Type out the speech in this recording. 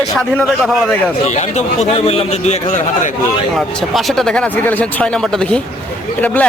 স্বাধীনতার কথা বলা জায়গা আছে। আমি তো প্রথমে বললাম যে 2-1 হাজার হাতে রাখবো ভাই। আচ্ছা, পাশেরটা দেখেন, আজকে কালেকশন 6 নাম্বারটা দেখি। এটা ব্ল্যাক।